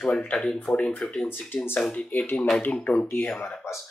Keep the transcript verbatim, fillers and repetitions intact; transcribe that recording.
Twelve thirteen fourteen fifteen sixteen seventeen eighteen nineteen twenty है हमारे पास।